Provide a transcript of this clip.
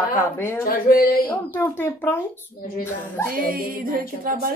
Cabelo. Te ajoelha aí. Eu não tenho tempo pra isso. E que trabalha.